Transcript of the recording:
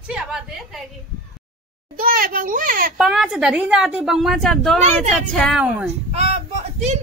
छह बात है। दो है बहुएं। पांच धरी जाती बहुआ, चाहे दो है चाहे छह हो। तीन।